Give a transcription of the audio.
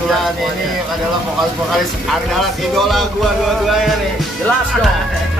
Ini adalah vokalis-vokalis andalan idola gua dua-duanya nih. Jelas dong.